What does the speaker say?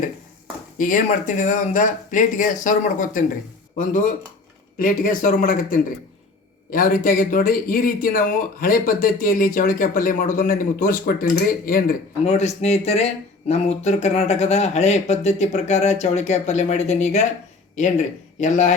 ಈಗ ಏನು ಮಾಡ್ತೀನಿ, ಒಂದು ಪ್ಲೇಟ್ಗೆ ಸರ್ವ್ ಮಾಡ್ಕೋತೀನಿ ರೀ. ಒಂದು ಪ್ಲೇಟ್ಗೆ ಸರ್ವ್ ಮಾಡಕತ್ತೀನಿ ರೀ. ಯಾವ ರೀತಿ ಆಗೈತೆ ನೋಡಿ. ಈ ರೀತಿ ನಾವು ಹಳೆ ಪದ್ಧತಿಯಲ್ಲಿ ಚವಳಿಕಾಯಿ ಪಲ್ಯ ಮಾಡೋದನ್ನು ನಿಮ್ಗೆ ತೋರಿಸ್ಕೊಟ್ಟೀನಿ ರೀ. ಏನು ರೀ ನೋಡಿರಿ ಸ್ನೇಹಿತರೆ, ನಮ್ಮ ಉತ್ತರ ಕರ್ನಾಟಕದ ಹಳೆ ಪದ್ಧತಿ ಪ್ರಕಾರ ಚವಳಿಕಾಯಿ ಪಲ್ಯ ಮಾಡಿದ್ದೇನೆ ಈಗ. ಏನು ರೀ ಎಲ್ಲ.